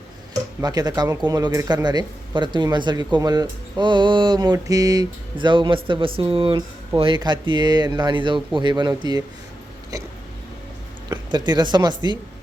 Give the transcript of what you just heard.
बाकी आता कामं कोमल वगैरे करणार आहे. परत तुम्ही म्हणसाल की कोमल ओ ओ, मोठी जाऊ मस्त बसून पोहे खातीये आणि लहानी जाऊ पोहे बनवतीये, तर ती रसम असती.